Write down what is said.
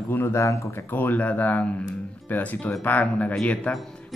Algunos dan Coca-Cola, dan un pedacito de pan, una galleta.